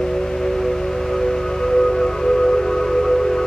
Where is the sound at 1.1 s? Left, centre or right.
Centre.